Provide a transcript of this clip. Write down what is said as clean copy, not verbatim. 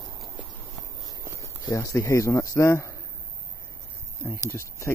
So that's the hazelnuts there, and you can just take